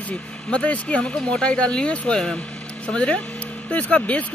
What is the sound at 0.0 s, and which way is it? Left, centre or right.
Speech, centre.